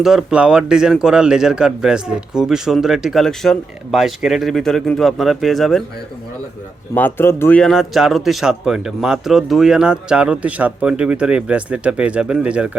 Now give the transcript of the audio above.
সুন্দর flower design করা laser কাট bracelet, খুবই সুন্দর একটি কালেকশন। 22 ক্যারেটের ভিতরে কিন্তু আপনারা পেয়ে যাবেন মাত্র 2 আনা 4 রতি 7 পয়েন্ট। মাত্র 2 আনা 4 রতি 7 পয়েন্টের ভিতরে এই ব্রেসলেটটা পেয়ে যাবেন লেজার কাট।